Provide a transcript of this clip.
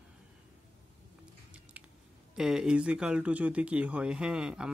A is equal to যদি কি হয়, হ্যাঁ।